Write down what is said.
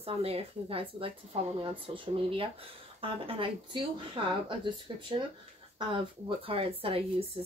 On there if you guys would like to follow me on social media. And I do have a description of what cards that I use.